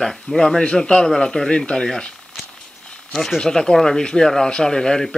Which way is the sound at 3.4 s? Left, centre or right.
Centre.